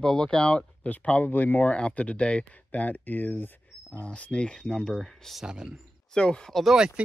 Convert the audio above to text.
A lookout. There's probably more out there today. That is snake number 7. So although I think